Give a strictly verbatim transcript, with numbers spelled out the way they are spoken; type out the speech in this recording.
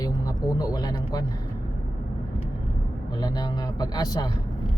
Yung mga puno wala nang kwan. Wala nang ah, pag-asa.